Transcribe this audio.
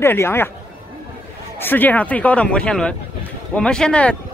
点凉呀！世界上最高的摩天轮，我们现在。